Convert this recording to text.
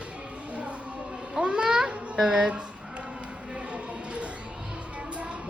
Ona. Evet.